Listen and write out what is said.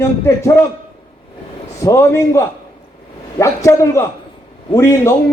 때처럼 서민과 약자들과 우리 농민.